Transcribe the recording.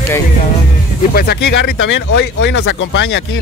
Y pues aquí Gary también hoy nos acompaña aquí.